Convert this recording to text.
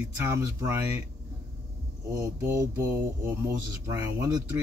Thomas Bryant or Bol Bol or Moses Brown. One of the three.